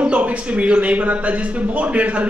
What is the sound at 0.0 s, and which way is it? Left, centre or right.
Speech, right.